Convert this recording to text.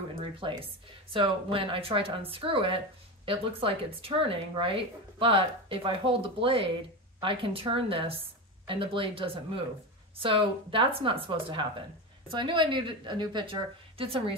And replace. So when I try to unscrew it, it looks like it's turning, right? But if I hold the blade, I can turn this and the blade doesn't move. So that's not supposed to happen. So I knew I needed a new pitcher, did some